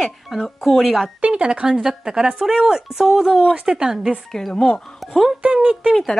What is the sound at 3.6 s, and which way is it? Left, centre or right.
Speech, right.